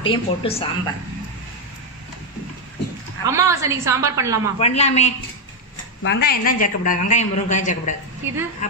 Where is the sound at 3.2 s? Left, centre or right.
Centre.